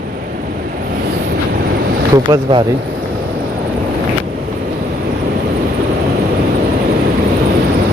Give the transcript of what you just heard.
खूपच भारी.